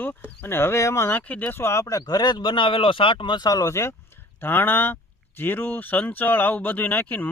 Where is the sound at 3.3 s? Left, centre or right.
Left.